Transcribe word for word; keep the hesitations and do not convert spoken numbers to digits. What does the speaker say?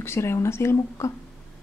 Yksi reunasilmukka.